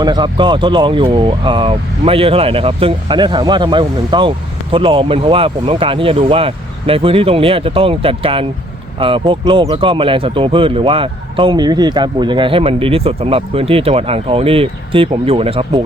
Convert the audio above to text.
นะครับก็ทดลองอยู่ ไม่เยอะเท่าไหร่นะครับ ซึ่งอันนี้ถามว่าทำไมผมถึงต้องทดลองเป็นเพราะว่าผมต้องการที่จะดูว่าในพื้นที่ตรงนี้จะต้องจัดการ พวกโรคแล้วก็แมลงศัตรูพืช หรือว่าต้องมีวิธีการปลูกยังไงให้มันดีที่สุดสำหรับพื้นที่จังหวัดอ่างทองที่ผมอยู่นะครับปลูก